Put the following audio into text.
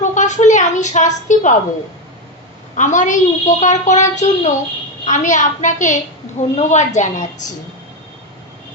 প্রকাশ হলে আমি শাস্তি পাব। আমার এই উপকার করার জন্য আমি আপনাকে ধন্যবাদ জানাচ্ছি।